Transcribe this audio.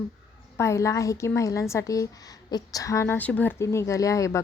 पाहिलं आहे की महिलांसाठी एक छान अशी भरती निघाली आहे बघा.